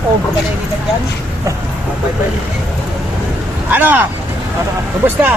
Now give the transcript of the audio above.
Oh, ba nainitan dyan? Ano? Kumusta?